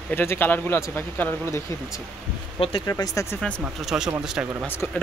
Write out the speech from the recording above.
এটা যে কালারগুলো আছে বাকি কালারগুলো দেখিয়ে দিচ্ছি। প্রত্যেকটার প্রাইস থাকছে ফ্রেন্ডস মাত্র 650 টাকা করে। ভাস্কো।